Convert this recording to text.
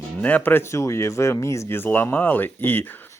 Не працює, ви мізки зламали і.